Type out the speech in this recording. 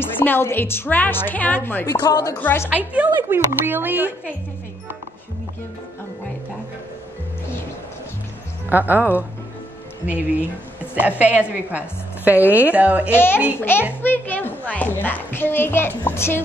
Smelled a trash can. We called a crush. I feel like we really. Faye, Faye, Faye. Should we give Wyatt back? Uh-oh. Maybe. Faye has a request. Faye? So if we give Wyatt back, can we get 2